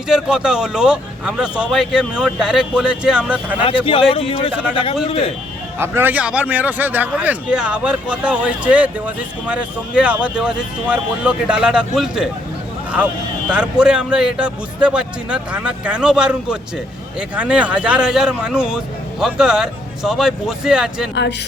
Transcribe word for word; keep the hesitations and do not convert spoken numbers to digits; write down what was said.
নিজের কথা হলো, আমরা সবাইকে মেয়র ডাইরেক্ট বলেছে, আমরা থানাকে বলে দিয়েছি ডালাটা খুলতে। আপনারা কি আবার মেয়রের সাথে দেখা করবেন? আজকে আবার কথা হয়েছে দেবাশিস কুমারের সঙ্গে, আবার দেবাশিস কুমার বললো কি ডালাটা খুলতে। আ- তারপরে আমরা এটা বুঝতে পারছি না থানা কেন বারণ করছে। এখানে হাজার হাজার মানুষ হকার সবাই বসে আছেন। আর।